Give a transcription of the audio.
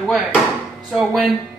Way. So when